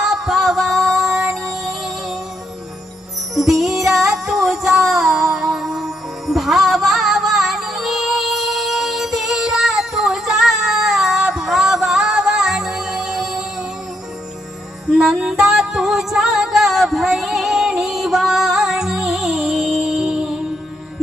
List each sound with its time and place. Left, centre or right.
0.0 s music: centre
3.3 s music: centre
14.8 s music: centre
19.9 s music: centre